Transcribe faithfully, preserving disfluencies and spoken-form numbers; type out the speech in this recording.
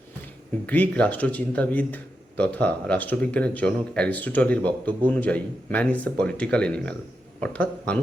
Greek রাষ্ট্রচিন্তাবিদ তথা রাষ্ট্রবিজ্ঞানের জনক অ্যারিস্টটলের বক্তব্য অনুযায়ী, man is the political animal, অর্থাৎ মানুষ।